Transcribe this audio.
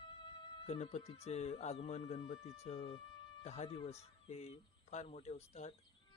गणपतीचे आगमन, गणपतीचं 10 दिवस हे फार मोठे उत्साहात.